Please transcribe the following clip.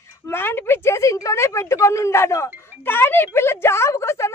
మానిపించేసి ఇంట్లోనే పెట్టుకొని ఉన్నాను. కానీ ఈ పిల్ల జాబ్ కోసం.